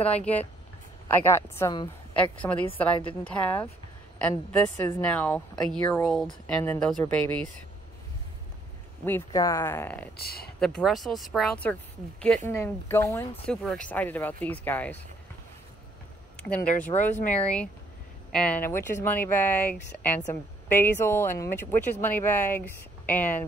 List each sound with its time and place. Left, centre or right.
0.2 s speech: centre
9.0 s speech: centre
10.1 s speech: left
10.6 s speech: centre
16.3 s speech: centre